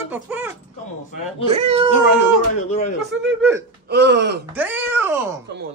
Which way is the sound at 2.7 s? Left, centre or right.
Left.